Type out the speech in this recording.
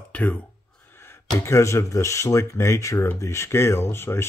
2. Because of the slick nature of these scales, I